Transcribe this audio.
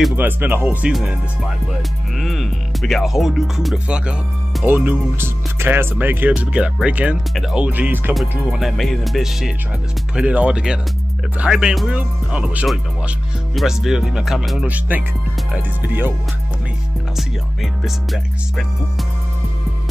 We're gonna spend a whole season in this spot, but we got a whole new crew to fuck up, whole new cast of main characters we gotta break in, and the OGs coming through on that Made in Abyss shit, trying to put it all together. If the hype ain't real, I don't know what show you've been watching. You watch this video, leave me a comment, let me know what you think about this video on me, and I'll see y'all. Made in Abyss is back. Spend.